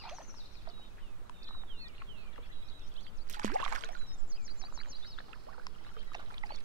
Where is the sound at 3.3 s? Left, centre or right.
Right.